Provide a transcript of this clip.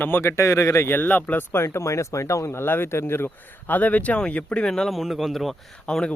நம்மக்கிட்ட இருக்கிற எல்லா ப்ளஸ் பாயிண்ட்டும் மைனஸ் பாயிண்ட்டும் அவனுக்கு நல்லாவே தெரிஞ்சிருக்கும். அதை வச்சு அவன் எப்படி வேணாலும் முன்னுக்கு வந்துடுவான். அவனுக்கு.